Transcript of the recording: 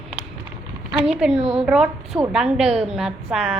อันนี้เป็นรสสูตรดั้งเดิมนะจ๊ะ